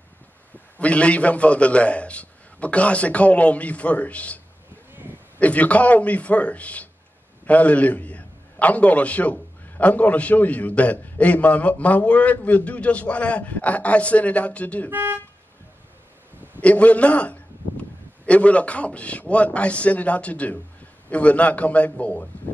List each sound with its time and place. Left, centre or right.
0.7 s a man's voice: left
5.4 s a man's voice: left
14.9 s speech: right
16.6 s a man's voice: left